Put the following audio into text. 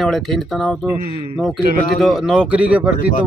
वाले थे नहीं। तनाव तो नौकरी के प्रति तो।